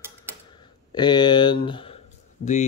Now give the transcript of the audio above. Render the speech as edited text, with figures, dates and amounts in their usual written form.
And the